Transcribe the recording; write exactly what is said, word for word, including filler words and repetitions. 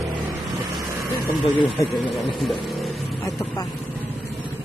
Ang bagal-bagal na kanina. Ito pa.